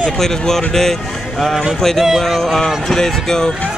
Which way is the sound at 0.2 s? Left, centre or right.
Centre.